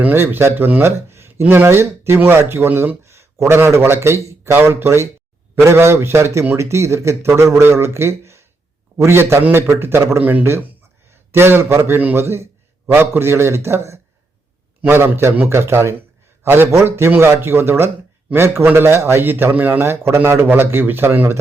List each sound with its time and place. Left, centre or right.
0.1 s speech: right
3.0 s a sound: right
3.5 s speech: right
4.5 s speech: right
10.2 s speech: right
11.1 s a man's voice: right
15.4 s a man's voice: right
19.8 s speech: right